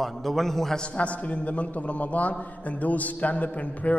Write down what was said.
The one who has fasted in the month of Ramadan and those stand up in prayer.